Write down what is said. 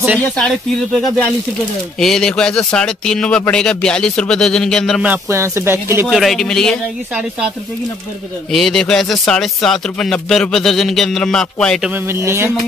भैया 3.5 रुपए का 42 रुपए दर्जन। ये देखो ऐसा 3.5 रुपए पड़ेगा, 42 रुपए दर्जन के अंदर में आपको यहाँ से बैग क्लिप की वैरायटी मिलेगी। 7.5 रुपए की 90 रुपए दर्जन। ये देखो ऐसे 7.5 रुपए 90 रुपए दर्जन के अंदर में आपको आइटमें मिल रही है।